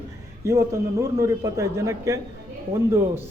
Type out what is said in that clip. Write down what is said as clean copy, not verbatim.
ಇವತ್ತೊಂದು 100-125 ಜನಕ್ಕೆ ಒಂದು.